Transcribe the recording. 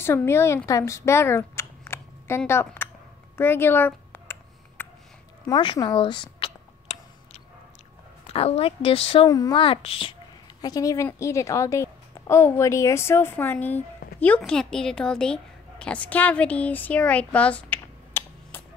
A million times better than the regular marshmallows. I like this so much. I can even eat it all day. Oh, Woody, you're so funny. You can't eat it all day. Cause cavities. You're right, Buzz.